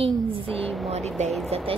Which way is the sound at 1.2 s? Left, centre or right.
Right.